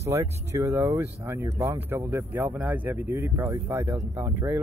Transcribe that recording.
Slicks, two of those on your bunks, double dip galvanized, heavy duty, probably 5,000 pound trailer.